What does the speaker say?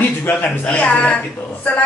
Juga kan misalnya kasih lihat gitu.